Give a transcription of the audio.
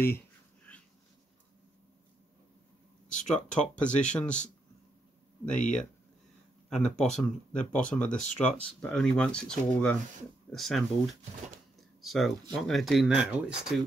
The strut top positions, and the bottom of the struts, but only once it's all assembled. So what I'm going to do now is to